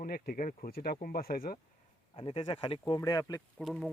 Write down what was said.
एक ठिकाणी खुर्ची टाकून बसायचं आणि त्याच्या खाली कोंबडे आपले कुडून.